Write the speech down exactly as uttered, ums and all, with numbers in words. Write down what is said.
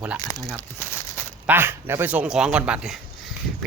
หมดละนะครับ ไปเดี๋ยวไปส่งของก่อนบัตรเนี่ย